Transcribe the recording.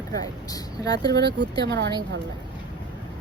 Right, রাতের বেলা ঘুরতে আমার অনেক ভালো লাগে।